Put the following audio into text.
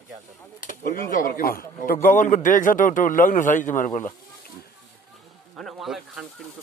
त्यो गगनको डेग छ, त्यो लग्नुहोस् है तिमीहरूको ल।